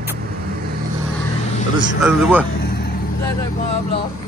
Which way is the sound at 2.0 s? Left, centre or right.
Centre.